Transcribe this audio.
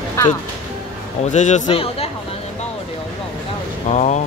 我这就是。有在好男人帮我留肉，我待会。哦。